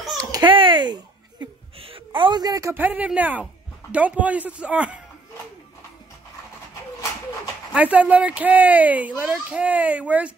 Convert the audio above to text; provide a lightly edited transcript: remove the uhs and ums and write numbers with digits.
K. Always getting competitive now. Don't pull your sister's arm. I said letter K. Letter K. Where's